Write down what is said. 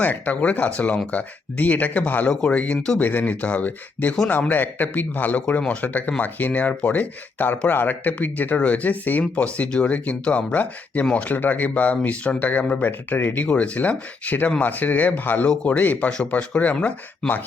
একটা করে কাঁচা লঙ্কা দিয়ে এটাকে ভালো করে কিন্তু বেঁধে নিতে হবে। দেখুন, আমরা একটা পিঠ ভালো করে মশলাটাকে মাখিয়ে নেওয়ার পরে তারপর আর একটা পিঠ যেটা রয়েছে সেম প্রসিডিওরে কিন্তু আমরা যে মশলাটাকে বা মিশ্রণটাকে আমরা ব্যাটারটা রেডি করেছিলাম সেটা মাছের গায়ে ভালো করে এপাশ ওপাশ করে আমরা মাখিয়ে।